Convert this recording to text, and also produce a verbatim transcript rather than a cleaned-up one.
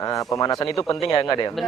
Uh, pemanasan itu penting ya nggak, Del?